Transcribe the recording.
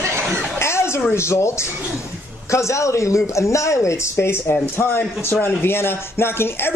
As a result, Causality Loop annihilates space and time surrounding Vienna, knocking